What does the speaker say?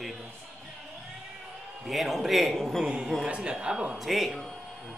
Bien, hombre. Casi la tapa, ¿no? Sí.